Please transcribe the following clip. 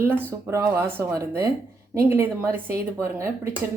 நல்லா சூப்பராக வாசம் வருது. நீங்களும் இது மாதிரி செய்து பாருங்கள். பிடிச்சிருந்தா.